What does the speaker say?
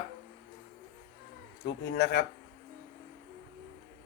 ดูพิณนะครับ